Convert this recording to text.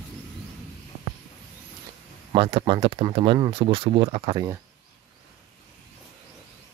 Mantap-mantap teman-teman, subur-subur akarnya.